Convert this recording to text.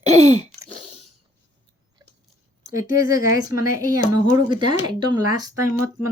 এতিয়া যে গাইজ, মানে এইয়া নহৰুকেইটা একদম লাষ্ট টাইমত।